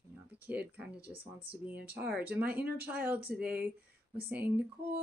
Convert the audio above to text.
The kid kind of just wants to be in charge. And my inner child today was saying, Nicole,